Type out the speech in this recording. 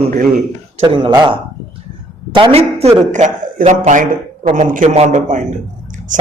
சரிங்களா? தனித்து இருக்க, இதான் பாயிண்ட், ரொம்ப முக்கியமான பாயிண்ட்.